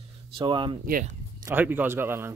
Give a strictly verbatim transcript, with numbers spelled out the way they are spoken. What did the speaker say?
So, um, yeah, I hope you guys got that.